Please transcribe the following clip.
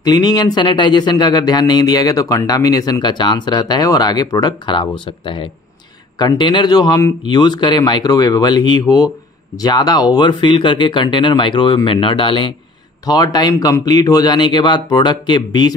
Cleaning and sanitization का अगर ध्यान नहीं दिया गया तो कंटामिनेशन का चांस रहता है और आगे प्रोडक्ट खराब हो सकता है। कंटेनर जो हम यूज़ करें माइक्रोवेवेबल ही हो, ज़्यादा ओवरफिल करके कंटेनर माइक्रोवेव में न डालें। Thaw time complete हो जाने के बाद प्रोडक्ट के बीच